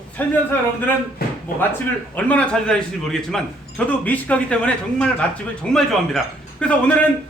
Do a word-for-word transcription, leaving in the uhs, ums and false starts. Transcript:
살면서 여러분들은 뭐 맛집을 얼마나 자주 다니시는지 모르겠지만 저도 미식가기 때문에 정말 맛집을 정말 좋아합니다. 그래서 오늘은